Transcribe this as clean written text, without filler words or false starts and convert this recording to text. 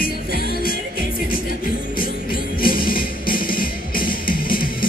Flower कैसे होगा bloom bloom bloom.